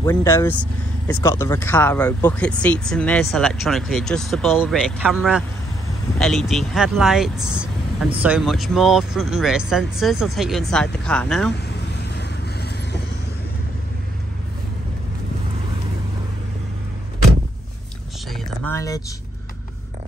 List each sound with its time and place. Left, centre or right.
0.0 s speech: centre
12.0 s vehicle: left
18.3 s a sound: centre